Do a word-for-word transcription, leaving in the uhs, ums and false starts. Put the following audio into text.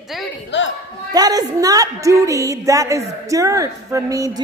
Duty, look. That is not duty. That is dirt from me.